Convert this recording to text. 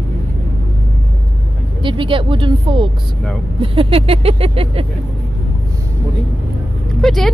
Did we get wooden forks? No. Pudding?